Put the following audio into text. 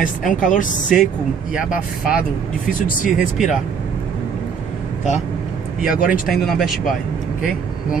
Mas é um calor seco e abafado, difícil de se respirar, tá? E agora a gente tá indo na Best Buy, ok? Vamos.